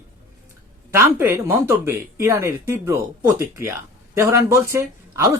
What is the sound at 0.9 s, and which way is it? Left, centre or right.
Speech, centre.